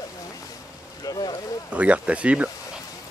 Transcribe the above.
Regarde ta cible.